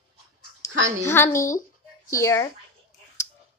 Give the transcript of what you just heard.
Honey. Honey here.